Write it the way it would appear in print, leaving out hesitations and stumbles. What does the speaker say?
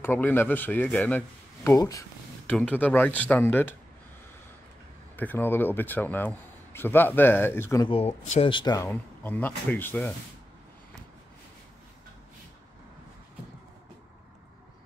Probably never see again, but done to the right standard. Picking all the little bits out now. So that there is going to go face down on that piece there.